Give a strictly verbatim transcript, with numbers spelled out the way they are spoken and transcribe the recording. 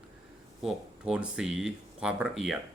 พวกโทนสีความละเอียด